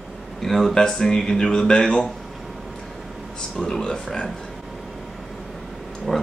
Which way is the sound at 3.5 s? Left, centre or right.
Centre.